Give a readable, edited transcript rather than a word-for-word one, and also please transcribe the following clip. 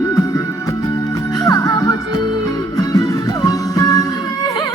아버지.